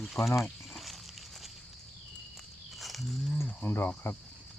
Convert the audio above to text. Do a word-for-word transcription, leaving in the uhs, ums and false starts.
ก็น้อย สองดอกครับ